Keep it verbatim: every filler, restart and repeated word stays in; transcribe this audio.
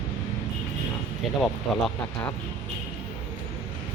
Test ระบบตัวล็อกนะครับ